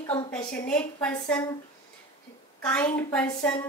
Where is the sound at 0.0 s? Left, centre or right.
Centre.